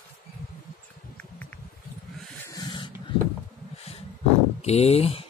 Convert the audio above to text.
Oke.